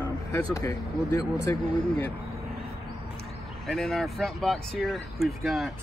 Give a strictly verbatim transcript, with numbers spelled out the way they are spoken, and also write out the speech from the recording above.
Um, that's okay. We'll do. We'll take what we can get. And in our front box here, we've got